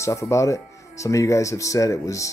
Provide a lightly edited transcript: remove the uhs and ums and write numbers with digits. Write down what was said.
Stuff about it. Some of you guys have said it was